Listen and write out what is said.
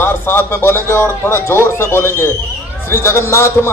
साथ में बोलेंगे और थोड़ा जोर से बोलेंगे, श्री जगन्नाथ।